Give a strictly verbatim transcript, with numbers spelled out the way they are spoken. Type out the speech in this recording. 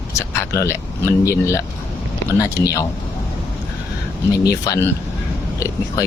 สักพักแล้วแหละ มันเย็นแล้ว มันน่าจะเหนียว ไม่มีฟัน เลยไม่ค่อย